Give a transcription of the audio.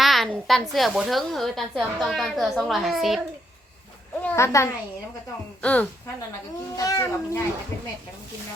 อันตันเสื้อบ่ถึงเฮ้ยตันเสื้อมันต้องตันเสื้อ250ถ้าตัน ใหญ่แล้วมันก็ต้อง เออ ท่านนั้นน่ะก็กินตัดเสื้อมันใหญ่จะเป็นเม็ดแล้วมันกินได้